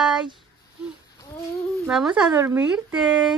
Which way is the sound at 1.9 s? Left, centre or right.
Centre.